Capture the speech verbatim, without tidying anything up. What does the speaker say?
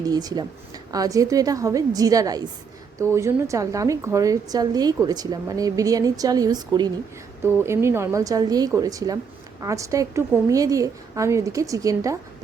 দিয়েছিলাম। যেহেতু এটা হবে জিরা রাইস, তো ওই জন্য চালটা আমি ঘরের চাল দিয়েই করেছিলাম, মানে বিরিয়ানির চাল ইউজ করিনি, তো এমনি নর্মাল চাল দিয়েই করেছিলাম। আঁচটা একটু কমিয়ে দিয়ে আমি ওদিকে চিকেনটা।